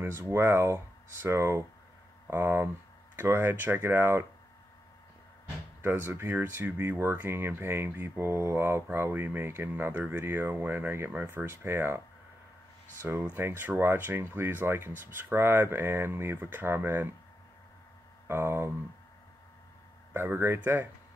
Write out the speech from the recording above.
As well. So go ahead, check it out. Does appear to be working and paying people. I'll probably make another video when I get my first payout. So thanks for watching. Please like and subscribe and leave a comment. Have a great day.